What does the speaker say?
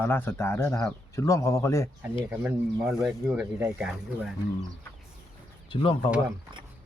ลาสตาร์เด้อนะครับ ชุดร่วมเขาบ่เขาเรียก อันนี้คันมันหมอรวยอยู่ก็สิได้การคือว่า ชุดร่วมเขาว่า ร่วม